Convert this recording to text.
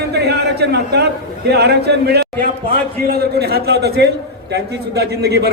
नंतर हे आरक्षण मागतात, हे आरक्षण मिळेल. या 5G ला जर कोणी हात लावत असेल, त्यांची सुद्धा जिंदगी.